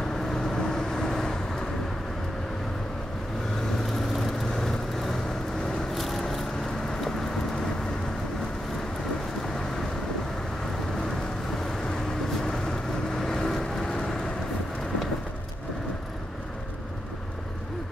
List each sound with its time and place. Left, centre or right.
0.3 s vehicle: centre
4.1 s vehicle: centre
5.9 s a sound: centre
6.3 s vehicle: centre
12.4 s vehicle: centre